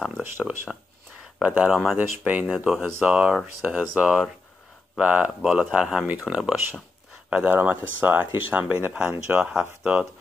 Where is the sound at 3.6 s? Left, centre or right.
Right.